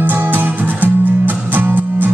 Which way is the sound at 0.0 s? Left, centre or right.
Right.